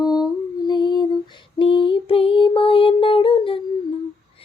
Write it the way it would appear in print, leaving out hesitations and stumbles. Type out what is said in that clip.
లేదు నీ ప్రేమ ఎన్నడు నన్ను.